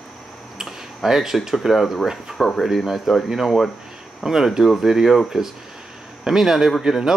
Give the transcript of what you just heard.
I actually took it out of the wrapper already, and I thought, you know what, I'm going to do a video because I may not ever get another.